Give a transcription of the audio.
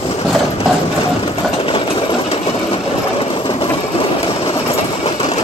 (no speech)